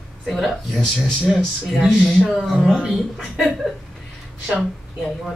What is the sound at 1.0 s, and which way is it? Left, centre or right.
Speech, centre.